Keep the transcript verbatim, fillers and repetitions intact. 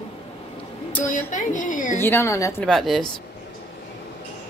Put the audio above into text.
You doing your thing in here. You don't know nothing about this.